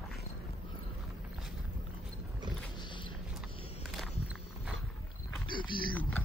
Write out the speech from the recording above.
The view.